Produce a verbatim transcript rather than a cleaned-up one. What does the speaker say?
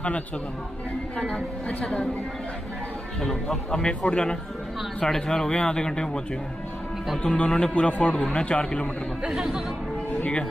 खाना अच्छा था। खाना अच्छा था। चलो अब अमेर फोर्ट जाना। साढ़े चार हो गए, आधे घंटे में पहुँचेंगे। और तुम दोनों ने पूरा फोर्ट घूमना है चार किलोमीटर का, ठीक है।